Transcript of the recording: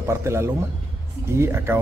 Parte de la loma y acá.